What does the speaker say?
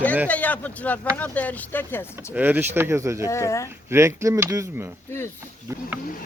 Ben de yapıcılar bana da erişte kesecek. Erişte kesecekler. Ee. Renkli mi düz mü? Düz.